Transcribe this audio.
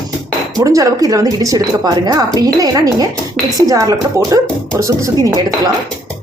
முடிஞ்ச அளவுக்கு இதில் வந்து இடித்து எடுத்துக்க பாருங்கள். அப்படி இல்லைன்னா நீங்கள் மிக்சி ஜாரில் கூட போட்டு ஒரு சுற்றி சுற்றி நீங்கள் எடுத்துக்கலாம்.